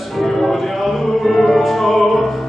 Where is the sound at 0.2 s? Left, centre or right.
Centre.